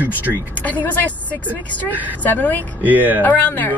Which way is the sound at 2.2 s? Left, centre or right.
Left.